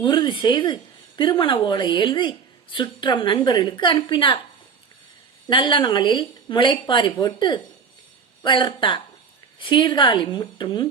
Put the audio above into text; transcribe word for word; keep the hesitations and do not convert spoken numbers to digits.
உறுதி செய்து திருமண ஓலை எழுதி சுற்றம் நண்பர்களுக்கு அனுப்பினார். நல்ல நாளில் முளைப்பாரி போட்டு வளர்த்தார். சீர்காழி முற்றும்.